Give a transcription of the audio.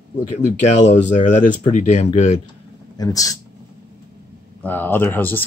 Look at Luke Gallows there. That is pretty damn good. And it's other how's this?